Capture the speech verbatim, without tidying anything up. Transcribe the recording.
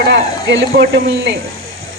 కూడా గెలుపోటముల్ని.